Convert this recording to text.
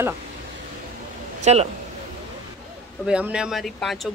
चलो चलो। तो भाई हमने हमारी पांचों।